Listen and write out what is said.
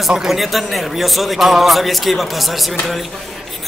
Me ponía tan nervioso de que no sabías qué iba a pasar, si iba a entrar alguien.